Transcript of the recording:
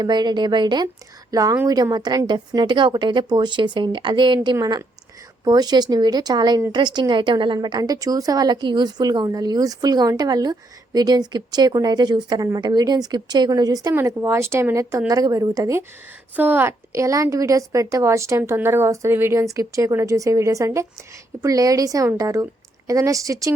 By day, day by day long video మాత్రం డెఫినెట్గా ఒకటైతే పోస్ట్ చేసేయండి. అదేంటి, మనం పోస్ట్ చేసిన వీడియో చాలా ఇంట్రెస్టింగ్ అయితే ఉండాలన్నమాట. అంటే చూసే వాళ్ళకి యూస్ఫుల్గా ఉండాలి. యూస్ఫుల్గా ఉంటే వాళ్ళు వీడియోని స్కిప్ చేయకుండా అయితే చూస్తారనమాట. వీడియోని స్కిప్ చేయకుండా చూస్తే మనకు వాచ్ టైం అనేది తొందరగా పెరుగుతుంది. సో ఎలాంటి వీడియోస్ పెడితే వాచ్ టైం తొందరగా వస్తుంది, వీడియోని స్కిప్ చేయకుండా చూసే వీడియోస్ అంటే, ఇప్పుడు లేడీసే ఉంటారు, ఏదైనా స్టిచ్చింగ్.